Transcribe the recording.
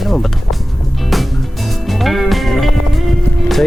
Ano ba to? Meron. So